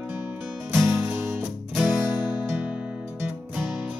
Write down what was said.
(no speech)